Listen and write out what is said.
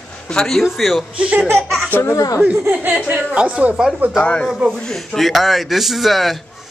How do you feel? Shit. Turn around. I swear, if I put that on, bro, we'd be in trouble. All right, this is.